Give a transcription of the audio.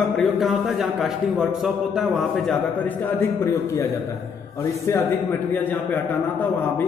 प्रयोग कहाँ होता है? जहाँ कास्टिंग वर्कशॉप होता है वहाँ पे ज़्यादातर इसका अधिक प्रयोग किया जाता है, और इससे अधिक मटेरियल जहाँ पे हटाना होता है वहाँ भी।